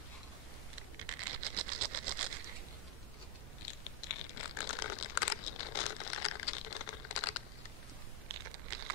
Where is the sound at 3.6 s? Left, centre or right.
Left.